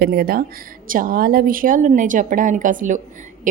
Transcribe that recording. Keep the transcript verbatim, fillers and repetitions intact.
కదా, చాలా విషయాలు ఉన్నాయి చెప్పడానికి అసలు.